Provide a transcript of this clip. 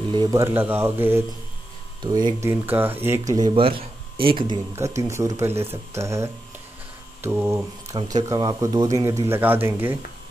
Labour लगाओगे तो एक दिन का एक लेबर एक दिन का 300 रुपये ले सकता है। तो कम से कम आपको 2 दिन यदि लगा देंगे।